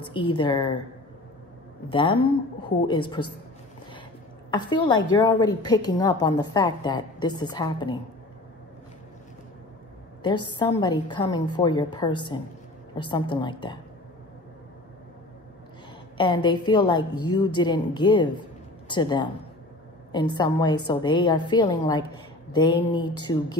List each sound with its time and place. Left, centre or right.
0.0 s a woman's voice: centre
1.9 s a woman's voice: centre
4.5 s a woman's voice: centre
10.4 s a woman's voice: centre
16.2 s a woman's voice: centre
20.3 s a woman's voice: centre